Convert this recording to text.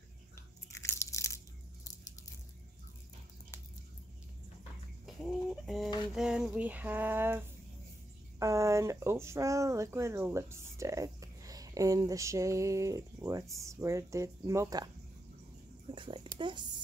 Okay, and then we have an Ofra liquid lipstick in the shade, where did Mocha. Looks like this.